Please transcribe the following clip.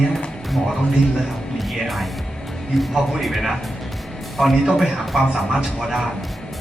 หมอต้องดิ้นแล้วครับหนี AI นี่พ่อพูดอีกเลยนะ ตอนนี้ต้องไปหาความสามารถเฉพาะด้าน